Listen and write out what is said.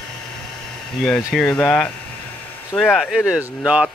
You guys hear that? So yeah, it is not